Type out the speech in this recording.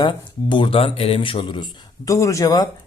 Buradan elemiş oluruz. Doğru cevap.